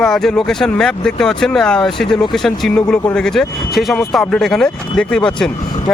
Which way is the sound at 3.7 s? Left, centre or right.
Centre.